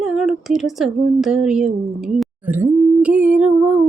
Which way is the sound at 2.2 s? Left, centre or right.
Centre.